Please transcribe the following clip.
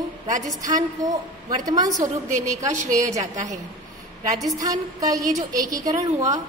राजस्थान को वर्तमान स्वरूप देने का श्रेय जाता है। राजस्थान का ये जो एकीकरण हुआ।